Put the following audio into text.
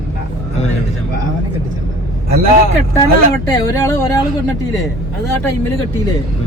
അവനെ കെട്ടിച്ചണ്ട. അല്ല, കെട്ടാനാവട്ടെ. ഒരാള് പെണ്ണെട്ടിയില്ലേ, അത് ആ ടൈമില് കെട്ടിയില്ലേ?